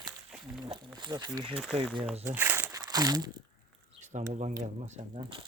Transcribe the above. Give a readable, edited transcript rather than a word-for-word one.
Ondan sonra şurası Yeşilköy beyazı. Hı hı. İstanbul'dan gelme senden.